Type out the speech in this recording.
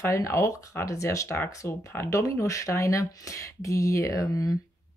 Fallen auch gerade sehr stark so ein paar Dominosteine, die